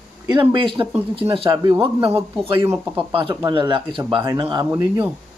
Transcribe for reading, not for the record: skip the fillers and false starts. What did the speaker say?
Ilang beses na po sinasabi, wag na wag po kayo magpapapasok ng lalaki sa bahay ng amo ninyo.